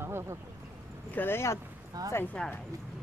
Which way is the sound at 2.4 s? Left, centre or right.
Centre.